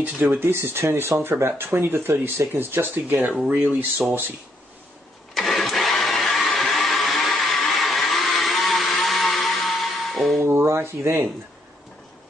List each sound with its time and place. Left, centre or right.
0.0 s speech: right
5.3 s engine starting: centre
10.4 s a sound: right